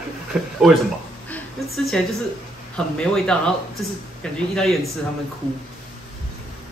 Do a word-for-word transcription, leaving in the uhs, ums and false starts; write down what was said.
为什么？就吃起来就是很没味道，然后就是感觉意大利人吃他们哭。